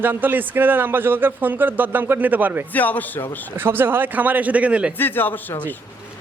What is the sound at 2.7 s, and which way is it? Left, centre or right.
Speech, left.